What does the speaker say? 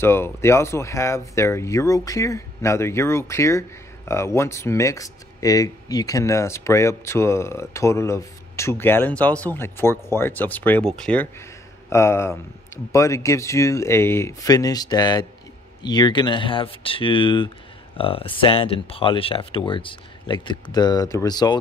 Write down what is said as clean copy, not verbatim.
So they also have their Euroclear. Now their Euroclear, once mixed, you can spray up to a total of 2 gallons also, like 4 quarts of sprayable clear. But it gives you a finish that you're gonna have to sand and polish afterwards. Like the result.